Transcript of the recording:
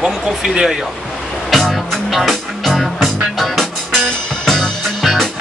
Vamos conferir aí, ó.